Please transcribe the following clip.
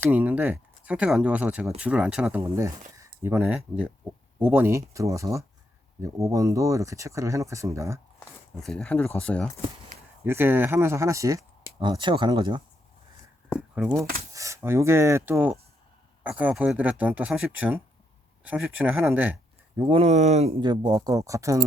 있긴 있는데 상태가 안 좋아서 제가 줄을 안 쳐놨던 건데, 이번에 이제 5번이 들어와서 이제 5번도 이렇게 체크를 해 놓겠습니다. 이렇게 한 줄 걷어요. 이렇게 하면서 하나씩 채워가는 거죠. 그리고 요게 또 아까 보여드렸던 또 30춘의 하나인데, 요거는 이제 뭐 아까 같은